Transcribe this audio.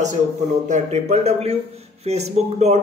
से ओपन होता है www.facebook.